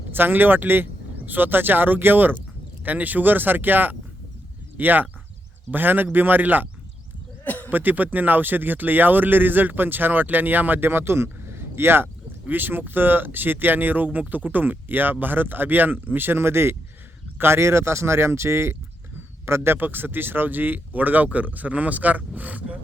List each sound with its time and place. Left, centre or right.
0.1 s speech: right
7.4 s sheep: left
7.7 s speech: right
12.5 s speech: right